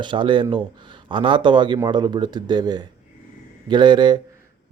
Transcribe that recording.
ಶಾಲೆಯನ್ನು ಅನಾಥವಾಗಿ ಮಾಡಲು ಬಿಡುತ್ತಿದ್ದೇವೆ. ಗೆಳೆಯರೇ.